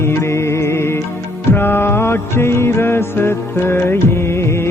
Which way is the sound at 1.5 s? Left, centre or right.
Left.